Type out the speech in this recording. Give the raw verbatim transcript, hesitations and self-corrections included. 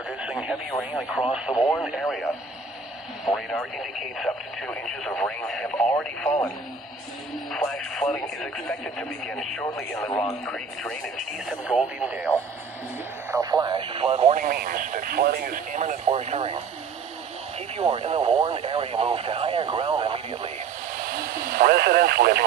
Producing heavy rain across the warned area. Radar indicates up to two inches of rain have already fallen. Flash flooding is expected to begin shortly in the Rock Creek drainage east of Goldendale. A flash flood warning means that flooding is imminent or occurring. If you are in the warned area, move to higher ground immediately. Residents living